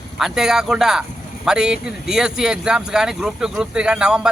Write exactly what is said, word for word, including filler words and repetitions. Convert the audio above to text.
అంతేకాకుండా మరి DSC exams కానీ, group two, group three కానీ నవంబర్.